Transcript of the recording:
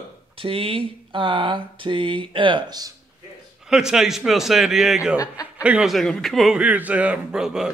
T-I-T-S. That's how you spell San Diego. Hang on a second. Let me come over here and say hi to my brother Bud.